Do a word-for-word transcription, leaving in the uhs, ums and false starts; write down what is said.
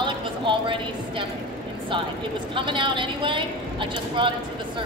Was already stemming inside. It was coming out anyway. I just brought it to the surface.